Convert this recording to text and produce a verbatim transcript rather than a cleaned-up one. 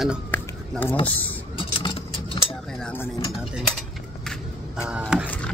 Ano, ng hose. Kaya kailangan na natin. Ah,